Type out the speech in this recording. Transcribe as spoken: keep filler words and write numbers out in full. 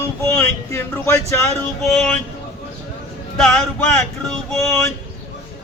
रुपये, तीन रुपये, चार रुपये, दहा रुपये, अकरा रुपये.